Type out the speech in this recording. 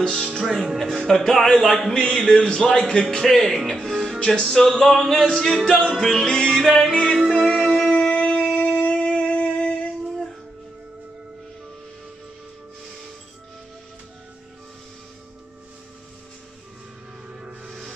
String. A guy like me lives like a king, just so long as you don't believe anything.